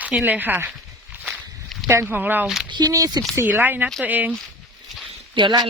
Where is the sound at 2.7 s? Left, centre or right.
Right.